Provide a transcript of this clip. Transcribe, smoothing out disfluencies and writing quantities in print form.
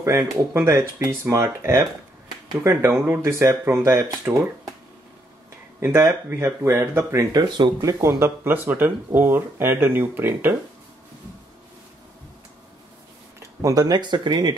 And open the HP Smart app. You can download this app from the App Store. In the app we have to add the printer, so click on the plus button or add a new printer. On the next screen it